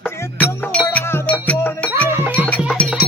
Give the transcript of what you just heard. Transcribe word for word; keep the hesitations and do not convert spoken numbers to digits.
தூங்க ஓடாத போனு.